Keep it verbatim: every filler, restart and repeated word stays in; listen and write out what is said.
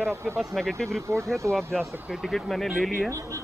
अगर आपके पास negative report है तो आप जा सकते हो। टिकट मैंने ले ली है।